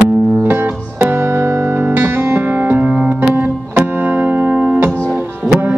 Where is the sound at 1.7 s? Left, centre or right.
Right.